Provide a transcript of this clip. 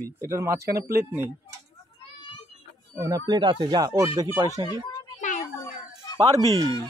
এটার মাঝখানে প্লেট নেই। ও না, প্লেট আছে, যা ওর দেখি পারিস নাকি? পারবি।